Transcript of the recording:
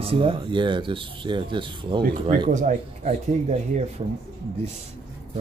See that? Yeah, this flows, right? Because I take the hair from this.